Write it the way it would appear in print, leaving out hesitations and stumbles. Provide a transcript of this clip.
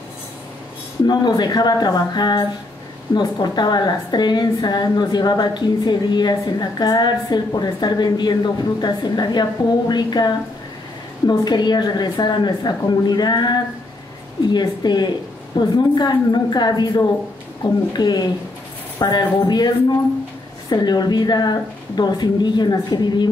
No nos dejaba trabajar, nos cortaba las trenzas, nos llevaba 15 días en la cárcel por estar vendiendo frutas en la vía pública, nos quería regresar a nuestra comunidad y pues nunca, nunca ha habido como que para el gobierno se le olvida los indígenas que vivimos.